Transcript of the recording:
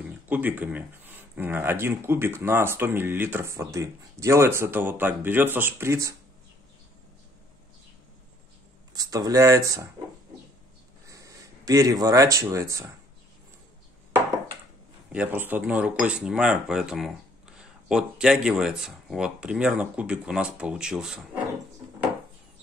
Кубиками. Один кубик на 100 мл воды. Делается это вот так. Берется шприц, вставляется, переворачивается. Я просто одной рукой снимаю, поэтому оттягивается. Вот примерно кубик у нас получился.